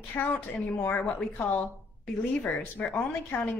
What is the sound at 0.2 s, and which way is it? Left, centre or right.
A woman's voice, left.